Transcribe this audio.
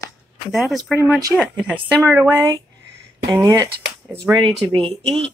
That is pretty much it. It has simmered away and it is ready to be eaten.